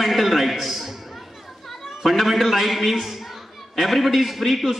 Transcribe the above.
Fundamental rights. Fundamental right means everybody is free to